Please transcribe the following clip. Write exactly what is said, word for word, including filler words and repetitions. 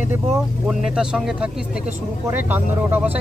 দেবো, কোন নেতার সঙ্গে থাকিস থেকে শুরু করে কান ধরে ওঠা বসা।